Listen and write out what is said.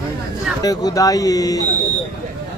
ကိုသားကြီး။